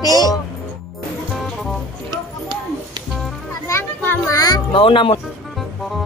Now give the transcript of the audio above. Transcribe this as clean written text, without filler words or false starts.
Tabang pa, ma. Mauna mo.